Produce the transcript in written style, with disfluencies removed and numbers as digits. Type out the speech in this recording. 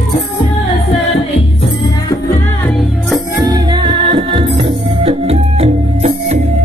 होसै सोरांनाय।